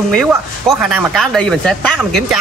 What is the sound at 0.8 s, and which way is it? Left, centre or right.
Speech, centre.